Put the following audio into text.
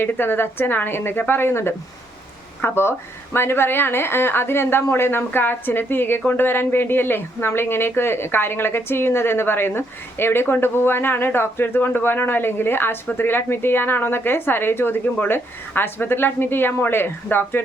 നേടിത്തന്നത് അച്ഛനാണ് എന്നൊക്കെ പറയുന്നുണ്ട്. അപ്പോൾ മനു പറയാണ്, അതിനെന്താ മോളെ, നമുക്ക് ആ അച്ഛനെ തിരികെ കൊണ്ടുവരാൻ വേണ്ടിയല്ലേ നമ്മളിങ്ങനെയൊക്കെ കാര്യങ്ങളൊക്കെ ചെയ്യുന്നത് എന്ന് പറയുന്നു. എവിടെ കൊണ്ടുപോകാനാണ്, ഡോക്ടറെ അടുത്ത് കൊണ്ടുപോകാനാണോ അല്ലെങ്കിൽ ആശുപത്രിയിൽ അഡ്മിറ്റ് ചെയ്യാനാണോ എന്നൊക്കെ സരയു ചോദിക്കുമ്പോൾ ആശുപത്രിയിൽ അഡ്മിറ്റ് ചെയ്യാൻ മോളെ, ഡോക്ടറെ